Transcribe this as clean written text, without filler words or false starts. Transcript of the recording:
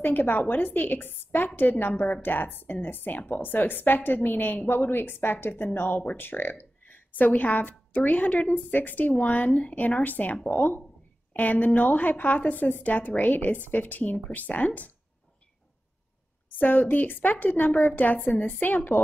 Think about what is the expected number of deaths in this sample. So expected meaning what would we expect if the null were true? So we have 361 in our sample, and the null hypothesis death rate is 15%. So the expected number of deaths in the sample